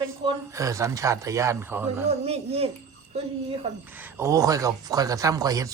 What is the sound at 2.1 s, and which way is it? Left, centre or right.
Speech, centre.